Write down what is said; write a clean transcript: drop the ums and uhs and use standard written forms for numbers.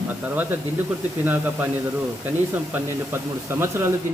ఆ తర్వాత దిండుకుర్తి పినాకపాణిధరు కనీసం 12-13 సంవత్సరాలు దీన్ని.